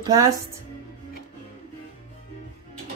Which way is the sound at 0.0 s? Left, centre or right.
Centre.